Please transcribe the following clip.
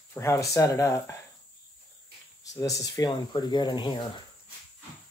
for how to set it up. So this is feeling pretty good in here.